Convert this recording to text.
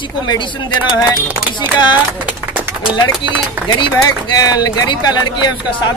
किसी को मेडिसिन देना है, किसी का लड़की गरीब है, गरीब का लड़की है, उसका शादी।